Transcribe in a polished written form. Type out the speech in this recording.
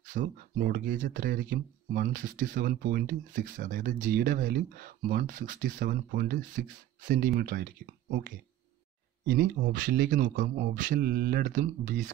So broad gauge എത്രയായിരിക്കും? 167.6. അതായത് ജിയുടെ വാല്യൂ 167.6 സെൻറ്റിമീറ്റർ ആയിരിക്കും. ഓക്കെ, ഇനി ഓപ്ഷനിലേക്ക് നോക്കാം. ഓപ്ഷൻ എല്ലായിടത്തും ബി.